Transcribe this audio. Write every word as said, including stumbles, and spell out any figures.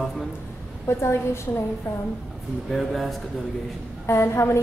Hoffman. What delegation are you from? I'm from the Bear Basket delegation. And how many